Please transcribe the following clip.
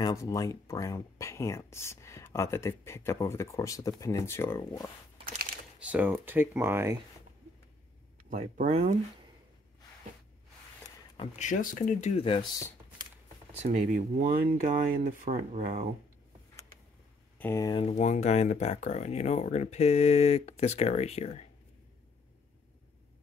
Have light brown pants that they've picked up over the course of the Peninsular War. So take my light brown. I'm just going to do this to maybe one guy in the front row and one guy in the back row. And you know what? We're going to pick this guy right here.